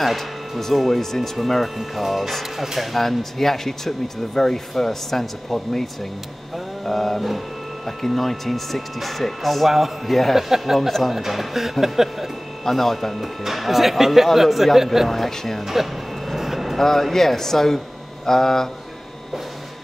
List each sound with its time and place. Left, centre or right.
0.6 s speech: centre
2.9 s speech: centre
6.9 s speech: centre
11.1 s speech: centre
12.6 s speech: centre
13.1 s speech: centre
15.6 s vehicle: centre
16.7 s speech: centre